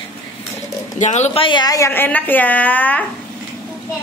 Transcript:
Jangan lupa ya, yang enak ya.